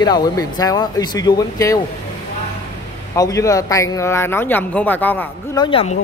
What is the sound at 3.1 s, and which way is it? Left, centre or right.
Speech, centre.